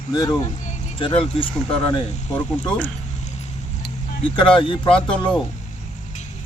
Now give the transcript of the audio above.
మీరు చర్యలు తీసుకుంటారని కోరుకుంటూ, ఇక్కడ ఈ ప్రాంతంలో.